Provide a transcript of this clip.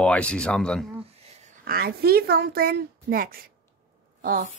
Oh, I see something. I see something. Next. Oh.